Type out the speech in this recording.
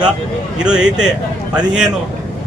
ఈరోజు అయితే 15